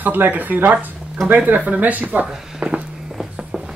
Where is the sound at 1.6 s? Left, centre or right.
Right.